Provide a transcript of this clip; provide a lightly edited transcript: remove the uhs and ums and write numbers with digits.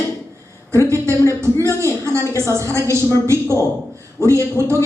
그렇기 때문에 분명히 하나님께서 살아계심을 믿고 우리의 고통.